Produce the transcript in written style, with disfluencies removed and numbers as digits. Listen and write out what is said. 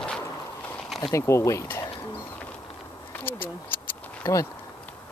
I think we'll wait. How you doing? Come on.